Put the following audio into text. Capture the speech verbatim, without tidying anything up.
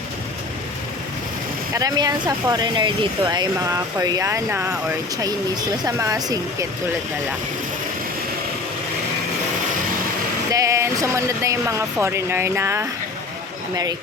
Karamihan sa foreigner dito ay mga Koreana or Chinese, basta mga singkit tulad nila. Then, sumunod na yung mga foreigner na American.